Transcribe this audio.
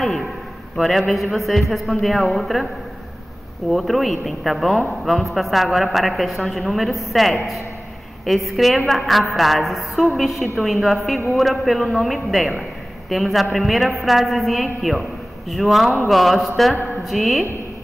Agora é a vez de vocês responder o outro item, tá bom? Vamos passar agora para a questão de número 7. Escreva a frase substituindo a figura pelo nome dela. Temos a primeira frasezinha aqui, ó. João gosta de...